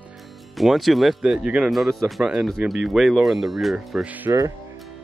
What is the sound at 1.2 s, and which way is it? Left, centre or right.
Speech, centre.